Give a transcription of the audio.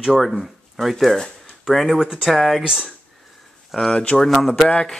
Jordan, right there. Brand new with the tags. Jordan on the back.